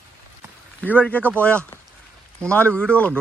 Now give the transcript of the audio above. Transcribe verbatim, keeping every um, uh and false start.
ഈ വഴിക്കൊക്കെ പോയാൽ മൂന്നാല് വീടുകളുണ്ട്.